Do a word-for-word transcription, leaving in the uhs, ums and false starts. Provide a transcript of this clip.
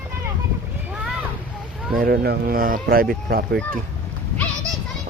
Meron ng ah, private property.